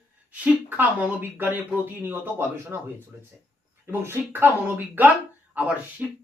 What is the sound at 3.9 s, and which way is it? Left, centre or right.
Speech, right.